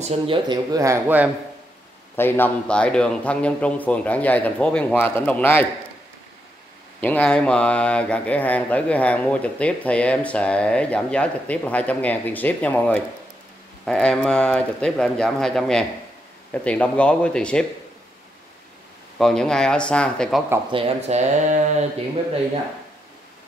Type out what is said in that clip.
Xin giới thiệu cửa hàng của em thì nằm tại đường Thân Nhân Trung, phường Trảng Dài, thành phố Biên Hòa, tỉnh Đồng Nai. Những ai mà gần cửa hàng tới cửa hàng mua trực tiếp thì em sẽ giảm giá trực tiếp là 200.000 tiền ship nha mọi người. Em trực tiếp là em giảm 200.000 cái tiền đóng gói với tiền ship. Còn những ai ở xa thì có cọc thì em sẽ chuyển bếp đi nha.